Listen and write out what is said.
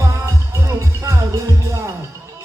รุงท่าเรือ